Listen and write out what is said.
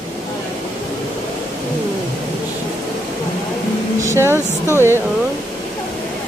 Oh my gosh. Shells to eh, oh.